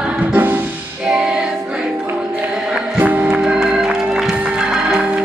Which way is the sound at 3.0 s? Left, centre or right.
Right.